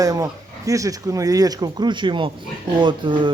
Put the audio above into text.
Кишечку, ну, яєчко вкручуємо. От.